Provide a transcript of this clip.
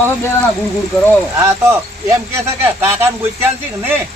બે જણા good good કરો. હા, તો એમ કે છે કે કાકાને ગોત્યાલ છે કે નહીં?